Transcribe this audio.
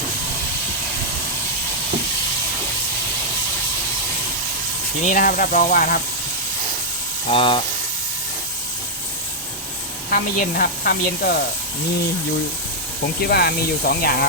ทีนี้นะครับรับรองว่านะครับ ถ้าไม่เย็นนะครับถ้าไม่เย็นก็มีอยู่ผมคิดว่ามีอยู่2อย่างนะ